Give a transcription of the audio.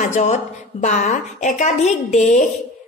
মাজত বা একাধিক দেশ।